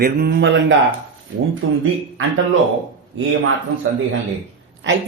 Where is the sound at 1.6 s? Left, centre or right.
Right.